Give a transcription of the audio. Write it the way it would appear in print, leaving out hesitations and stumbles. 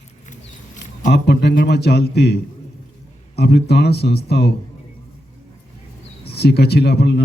આ પટંગણમાં ચાલતી આપણી ત્રણ સંસ્થાઓ, શ્રી કચ્છી લાફળ.